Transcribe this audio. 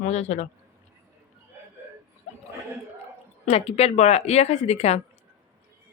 মজা ছিল। নাকি পেট ভরা ইয়া খাইছি দেখা।